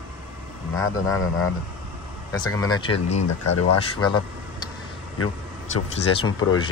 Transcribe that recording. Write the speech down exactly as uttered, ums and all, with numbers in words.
Nada, nada, nada. Essa caminhonete é linda, cara. Eu acho ela... Eu, se eu fizesse um projeto